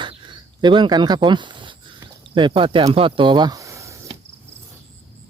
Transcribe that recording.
ไปเบิ่งกันครับผม ได้พ่อแต้มพ่อตัวปะ